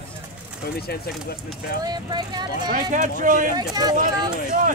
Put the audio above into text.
Only 10 seconds left in this bout. Julian, break out of Break out, Julian. Anyway.